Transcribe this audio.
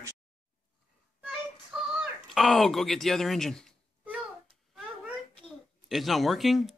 My car. Oh, go get the other engine. No, not working. It's not working?